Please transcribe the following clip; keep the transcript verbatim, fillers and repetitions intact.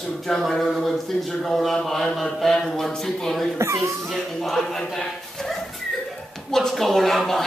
So dumb, I don't know what things are going on behind my back and when people are making faces at me behind my back. What's going on behind?